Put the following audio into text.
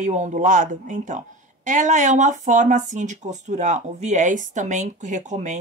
Meio ondulado? Então, ela é uma forma, assim, de costurar o viés, também recomendo.